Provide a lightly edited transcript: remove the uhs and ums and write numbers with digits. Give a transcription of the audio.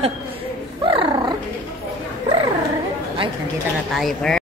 Ay, nandito na tayo.